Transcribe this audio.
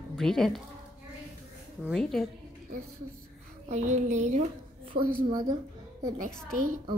Read it. Read it. This was a year later for his mother. The next day, a